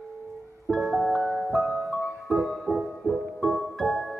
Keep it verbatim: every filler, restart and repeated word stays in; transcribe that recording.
(no speech)